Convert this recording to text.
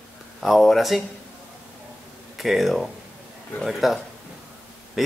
Ahora sí, quedó conectado.